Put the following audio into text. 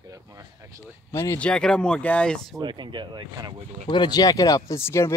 It up more, actually. Might need to jack it up more, guys. So I can get like kind of wiggle it. We're gonna jack it up. This is gonna be.